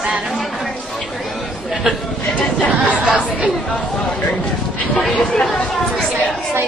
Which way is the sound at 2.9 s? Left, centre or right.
Right.